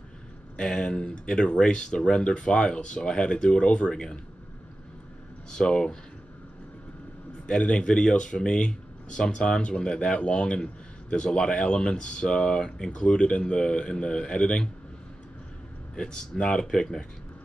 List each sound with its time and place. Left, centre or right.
0.6 s speech: left
5.5 s speech: left
7.4 s speech: left
15.9 s speech: centre